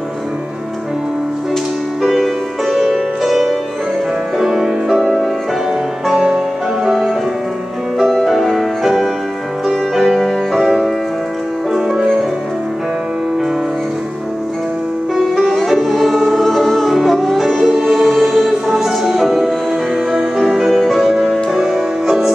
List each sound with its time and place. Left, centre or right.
2.0 s music: centre
6.1 s music: centre
8.3 s music: centre
10.1 s music: centre
15.1 s music: centre
20.7 s music: centre
21.0 s music: centre